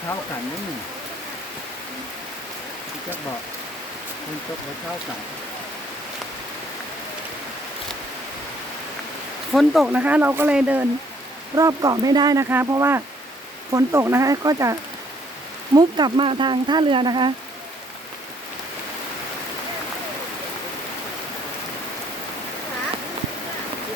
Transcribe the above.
เท่ากันนี่ จักบอก ฝนตกบ่เท่ากัน ฝนตกนะคะ เราก็เลยเดิน รอบเกาะไม่ได้นะคะ เพราะว่า ฝนตกนะคะ ก็จะ มุกกลับมาทางท่าเรือนะคะ